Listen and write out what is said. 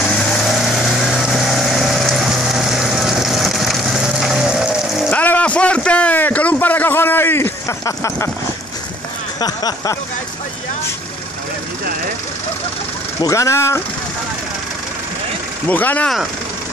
¡Dale más fuerte! ¡Con un par de cojones ahí! Bujana. Bujana.